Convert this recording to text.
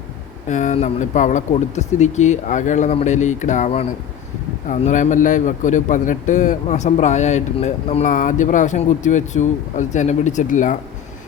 നമ്മളിപ്പോൾ അവളെ കൊടുത്ത സ്ഥിതിക്ക് ആകെയുള്ള നമ്മുടെ കയ്യിൽ ഈ കിടാവാണ്. അതെന്ന് പറയാൻ പറ്റില്ല, ഇവൾക്കൊരു 18 മാസം പ്രായമായിട്ടുണ്ട്. നമ്മൾ ആദ്യ പ്രാവശ്യം കുത്തിവെച്ചു, അത് ചെന പിടിച്ചിട്ടില്ല.